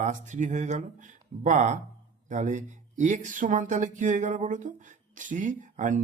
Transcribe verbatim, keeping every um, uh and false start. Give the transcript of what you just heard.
Plus three হয়ে গেল। বা তাহলে এক্স সমান তাহলে কি হয়ে গেল বলো তো? থ্রি আর।